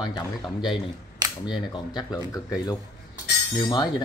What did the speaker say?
Quan trọng cái cọng dây này, cọng dây này còn chất lượng cực kỳ luôn, như mới vậy đó.